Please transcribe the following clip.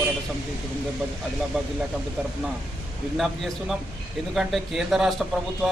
పోరాట సమితి తుడుందెబ్బ ఆదిలాబాద్ జిల్లా కమిటీ తరఫున విజ్ఞప్తి చేస్తున్నాం. ఎందుకంటే కేంద్ర రాష్ట్ర ప్రభుత్వాలు.